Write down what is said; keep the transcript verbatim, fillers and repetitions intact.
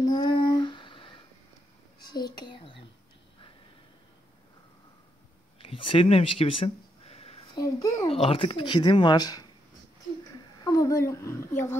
Şey koyalım. Hiç sevinmemiş gibisin. Sevdim. Artık bir kedim var. Ama böyle yavaş.